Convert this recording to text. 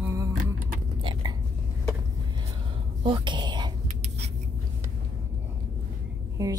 There. Okay. Here's